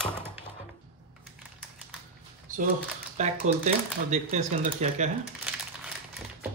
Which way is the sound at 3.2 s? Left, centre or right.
Right.